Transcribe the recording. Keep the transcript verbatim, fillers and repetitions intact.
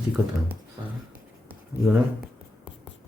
디커튼. 이거는.